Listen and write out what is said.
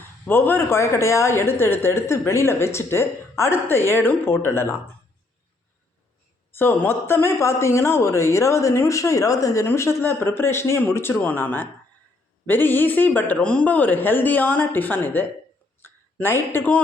ஒவ்வொரு கொழக்கட்டையாக எடுத்து எடுத்து எடுத்து வெளியில் வச்சுட்டு அடுத்த ஏடும் போட்டுடலாம். ஸோ மொத்தமே பார்த்தீங்கன்னா ஒரு 20 நிமிஷம் 25 நிமிஷத்தில் ப்ரிப்ரேஷனையே முடிச்சிருவோம் நாம். Very easy, but ரொம்ப ஒரு ஹெல்த்தியான டிஃபன் இது. நைட்டுக்கும்.